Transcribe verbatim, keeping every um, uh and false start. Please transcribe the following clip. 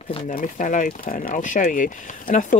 Open them, if they'll open, I'll show you. And I thought